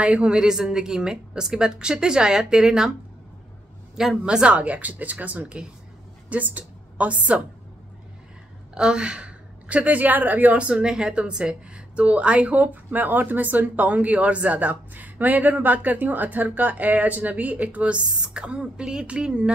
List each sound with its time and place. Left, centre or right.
0.0 s a woman's voice: right
3.9 s speech: centre
4.3 s a woman's voice: right
8.7 s a woman's voice: centre; by 10.7 s right
10.7 s a woman's voice: centre